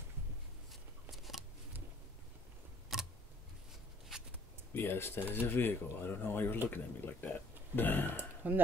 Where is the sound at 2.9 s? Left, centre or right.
Centre.